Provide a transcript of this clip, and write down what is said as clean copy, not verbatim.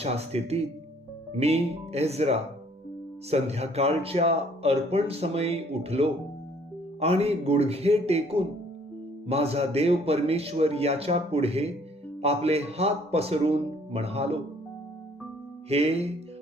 अशा स्थितीत मी एझरा संध्याकाळच्या अर्पण समयी उठलो आणि गुडघे टेकून माझा देव परमेश्वर याच्या पुढे आपले हात पसरून म्हणालो, हे.